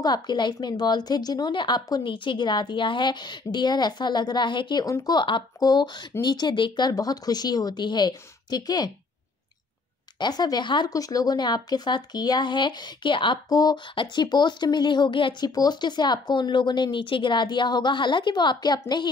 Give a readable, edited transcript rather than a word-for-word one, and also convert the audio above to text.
आपकी लाइफ में इन्वॉल्व थे जिन्होंने आपको नीचे गिरा दिया है। डियर, ऐसा लग रहा है कि उनको आपको नीचे देखकर बहुत खुशी होती है, ठीक है। ऐसा व्यवहार कुछ लोगों ने आपके साथ किया है कि आपको अच्छी पोस्ट मिली होगी, अच्छी पोस्ट से आपको उन लोगों ने नीचे गिरा दिया होगा। हालांकि वो आपके अपने ही।